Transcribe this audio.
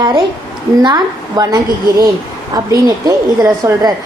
நான் வணங்குகிறேன் அப்படின்னுட்டு இதில் சொல்கிறார்.